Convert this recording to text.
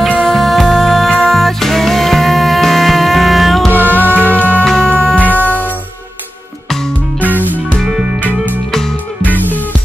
Kecewa.